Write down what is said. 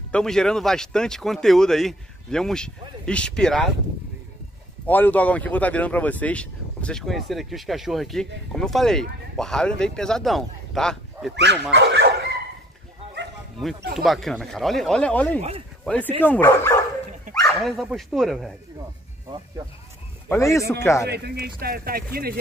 Estamos gerando bastante conteúdo aí. Viemos inspirado. Olha o dogão aqui, vou estar virando pra vocês conhecerem aqui os cachorros aqui. Como eu falei, o Harley veio pesadão, tá? Metendo marcha. Muito bacana, cara. Olha, olha, olha aí. Olha esse cão, brother. Olha essa postura, velho. Olha isso, cara. A gente tá aqui, né?